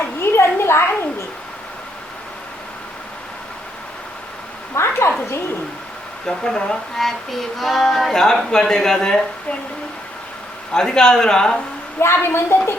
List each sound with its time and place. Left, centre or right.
0.0 s a sound: left
4.7 s a sound: left
6.2 s speech: centre
7.0 s speech: centre
10.7 s speech: centre
11.9 s a woman's voice: left